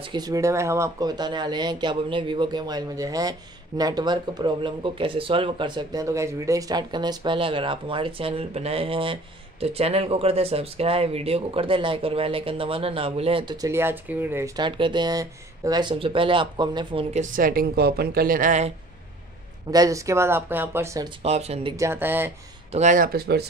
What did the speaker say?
आज की इस वीडियो में हम आपको बताने वाले हैं कि आप अपने वीवो के मोबाइल में जो है नेटवर्क प्रॉब्लम को कैसे सॉल्व कर सकते हैं। तो guys video start करने से पहले अगर आप हमारे चैनल पर नए हैं तो चैनल को कर दे सब्सक्राइब, वीडियो को कर दे लाइक और बेल आइकन दबाना ना भूलें। तो चलिए आज की वीडियो स्टार्ट करते हैं। तो गाइस सबसे पहले आपको अपने फ़ोन के सेटिंग को ओपन कर लेना है। गाइस उसके बाद आपको यहाँ पर सर्च का ऑप्शन दिख जाता है। तो गाइस आप इस पर